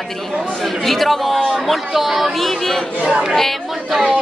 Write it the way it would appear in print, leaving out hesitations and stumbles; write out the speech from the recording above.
Li trovo molto vivi e molto